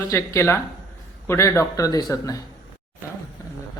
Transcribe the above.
Check केला, कुठे doctor दिसत नाही.